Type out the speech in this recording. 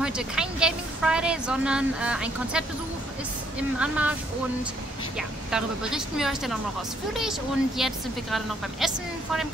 Heute kein Gaming Friday, sondern ein Konzertbesuch ist im Anmarsch und ja, darüber berichten wir euch dann auch noch ausführlich. Und jetzt sind wir gerade noch beim Essen vor dem